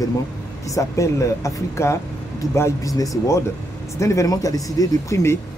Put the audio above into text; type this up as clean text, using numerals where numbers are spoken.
Événement qui s'appelle Africa Dubai Business Award. C'est un événement qui a décidé de primer.